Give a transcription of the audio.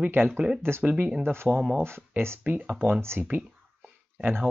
We calculate this will be in the form of SP upon CP. And how